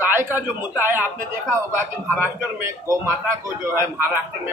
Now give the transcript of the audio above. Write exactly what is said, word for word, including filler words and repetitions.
गाय का जो मुद्दा है, आपने देखा होगा कि महाराष्ट्र में गौ माता को जो है महाराष्ट्र में।